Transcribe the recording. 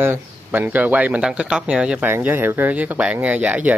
Mình quay mình đăng TikTok nha các bạn, giới thiệu với các bạn giải về.